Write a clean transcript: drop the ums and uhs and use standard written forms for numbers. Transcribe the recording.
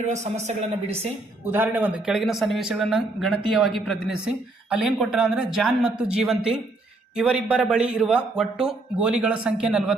ಇರುವ ಸಮಸ್ಯೆಗಳನ್ನು ಬಿಡಿಸಿ. ಉದಾಹರಣೆ 1, ಕೆಳಗಿನ ಸನ್ನಿವೇಶಗಳನ್ನು ಗಣತೀಯವಾಗಿ ಪ್ರತಿನಿಧಿಸಿ. ಅಲ್ಲಿ ಏನು ಕೊಟ್ಟರ ಅಂದರೆ, ಜಾನ್ ಮತ್ತು ಜೀವಂತಿ ಇವರಿಬ್ಬರ ಬಳಿ ಇರುವ ಒಟ್ಟು ಗೋಲಿಗಳ ಸಂಖ್ಯೆ 40.